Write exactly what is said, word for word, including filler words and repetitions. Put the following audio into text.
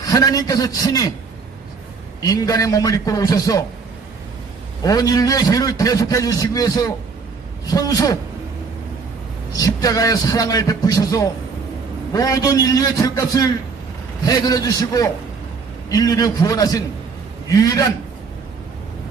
하나님께서 친히 인간의 몸을 입고 오셔서 온 인류의 죄를 대속해 주시기 위해서 손수 십자가의 사랑을 베푸셔서 모든 인류의 죄값을 해결해 주시고 인류를 구원하신 유일한.